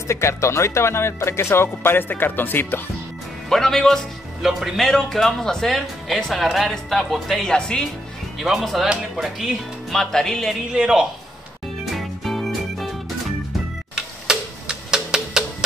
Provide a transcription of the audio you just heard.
Este cartón. Ahorita van a ver para qué se va a ocupar este cartoncito. Bueno amigos, lo primero que vamos a hacer es agarrar esta botella así y vamos a darle por aquí matarilerilero.